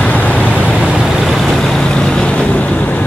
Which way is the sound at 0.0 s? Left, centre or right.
Left.